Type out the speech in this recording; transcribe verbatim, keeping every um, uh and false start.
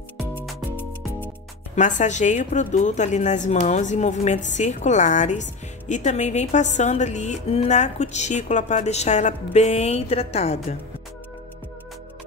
Massageie o produto ali nas mãos em movimentos circulares e também vem passando ali na cutícula para deixar ela bem hidratada.